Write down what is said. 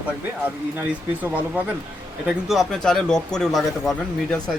থাকবে, আর ইনার স্পেসও ভালো পাবেন। এটা কিন্তু আপনি চাইলে লক করেও লাগাতে পারবেন, মিডল সাইজ।